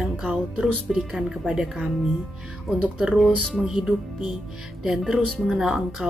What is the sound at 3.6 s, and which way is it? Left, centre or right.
Speech, centre.